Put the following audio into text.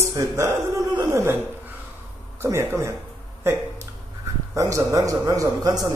Nein, nein, nein, nein, nein, nein. Komm her, komm her. Hey. Langsam, langsam, langsam. Du kannst doch nicht.